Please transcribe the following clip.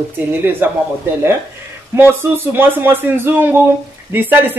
Te lelo eza mwa modèle mosusu, mwasi mwasi nzungu lisalisi.